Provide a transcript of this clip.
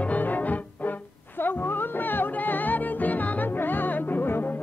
ሰውን መውደድ እንጂ ማመን ከንቱ ነው።